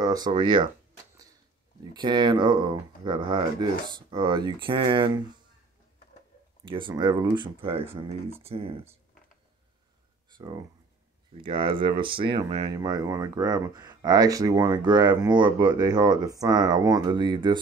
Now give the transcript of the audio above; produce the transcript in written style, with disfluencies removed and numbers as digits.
So yeah, you can, uh-oh, I gotta hide this. You can get some evolution packs in these tins. So if you guys ever see them, man, you might want to grab them. I actually want to grab more, but they hard to find. I want to leave this.